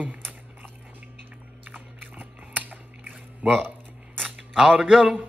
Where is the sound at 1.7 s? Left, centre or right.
Right.